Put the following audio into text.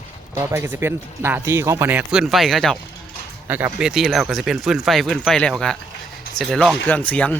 ต่อไปก็จะเป็นหน้าที่ของแผนกฟืนไฟเขาเจ้า นะครับเวทีแล้วก็จะเป็นฟืนไฟฟืนไฟแล้วก็ จะได้ล่องเครื่องเสียง